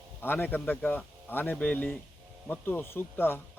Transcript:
ಆನೆ ಕಂದಕ, ಆನೆ ಬೇಲಿ ಮತ್ತು ಸೂಕ್ತ.